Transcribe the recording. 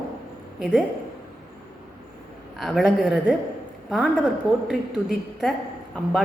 இது விளங்குகிறது. பாண்டவர் போற்றி துதித்த அம்பாள்.